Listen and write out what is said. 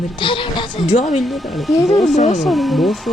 ജോ വലിയ ഏതൊരു ബോസാണ്. ബോസ്.